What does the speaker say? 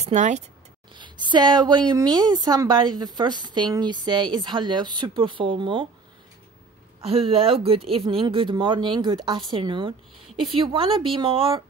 Night. So when you meet somebody, the first thing you say is hello, super formal. Hello, good evening, good morning, good afternoon. If you want to be more